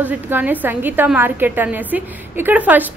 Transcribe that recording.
Opposite గానే సంగీత market అనేసి ఇక్కడ ఫస్ట్.